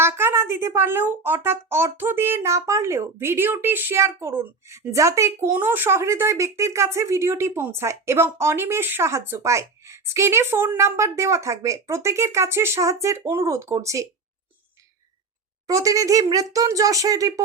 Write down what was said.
টাকা না দিতে পারলেও, অর্থাৎ অর্থ দিয়ে না পারলেও ভিডিওটি শেয়ার করুন, যাতে কোনো সহৃদয় ব্যক্তির কাছে ভিডিওটি পৌঁছায় এবং অনিমেষ সাহায্য পায়। স্ক্রিনে ফোন নাম্বার দেওয়া থাকবে, প্রত্যেকের কাছে সাহায্যের অনুরোধ করছি। প্রতিনিধি মৃত্যুঞ্জয় রিপোর্ট।